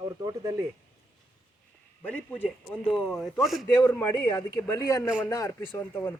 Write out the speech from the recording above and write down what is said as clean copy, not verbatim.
ಅವ್ರ ತೋಟದಲ್ಲಿ ಬಲಿ ಪೂಜೆ, ಒಂದು ತೋಟದ ದೇವರು ಮಾಡಿ ಅದಕ್ಕೆ ಬಲಿ ಅನ್ನವನ್ನು ಅರ್ಪಿಸುವಂಥ ಒಂದು.